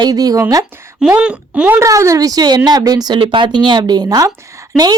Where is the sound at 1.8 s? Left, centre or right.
Right.